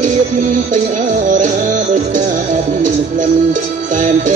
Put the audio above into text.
ពេញអរ៉ាដូចការអប់ក្លិនសែន។